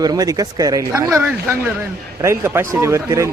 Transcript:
मध्ये कसं काय राहील? चांगलं राहील, चांगलं राहील. राहील का 500च्या वरती राहील?